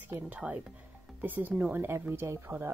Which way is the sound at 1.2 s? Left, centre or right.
Right.